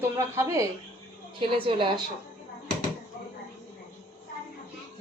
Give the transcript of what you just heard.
তোমরা খাবে? খেলে চলে আসো।